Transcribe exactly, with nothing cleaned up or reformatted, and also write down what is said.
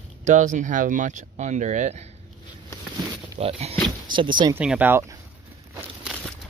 Doesn't have much under it, but I said the same thing about